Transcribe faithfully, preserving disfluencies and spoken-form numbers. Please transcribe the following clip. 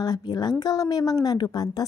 Malah bilang kalau memang Nando pantas.